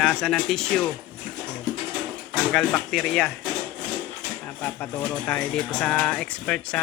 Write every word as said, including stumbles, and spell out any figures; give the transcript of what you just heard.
Nasa ng tissue. Tanggal bakterya. Papaturo tayo dito sa expert sa